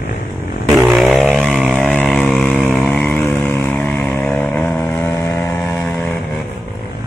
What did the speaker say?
(no speech)